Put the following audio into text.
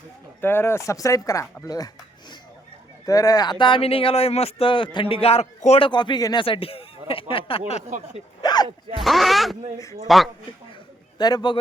तर सबस्क्राईब करा आपलं. तर आता आम्ही निघालोय मस्त थंडीगार कोल्ड कॉफी घेण्यासाठी. तर बघ.